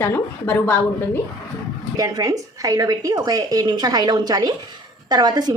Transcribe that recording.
బరువు బాగుంటుంది. పెట్టాను ఫ్రెండ్స్. హైలో పెట్టి ఒక 7 నిమిషాలు హైలో ఉంచాలి. తర్వాత సిమ్.